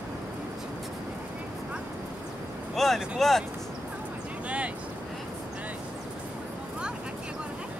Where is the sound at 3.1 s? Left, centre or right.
Centre.